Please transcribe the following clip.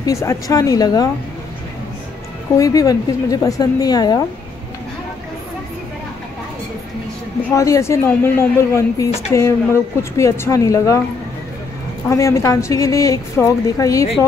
Piece अच्छा नहीं लगा, कोई भी वन पीस मुझे पसंद नहीं आया। बहुत ही ऐसे normal normal one piece थे, मतलब कुछ भी अच्छा नहीं लगा। हमें अमितांशी के लिए एक फ़्रॉक देखा, ये फ़्रॉक।